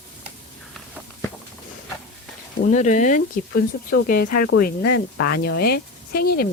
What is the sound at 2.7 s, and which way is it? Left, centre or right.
Speech, left.